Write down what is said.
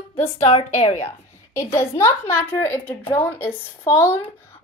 The start area. It does not matter if the drone is fallen.